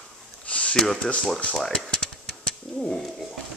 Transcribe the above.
See what this looks like. Ooh.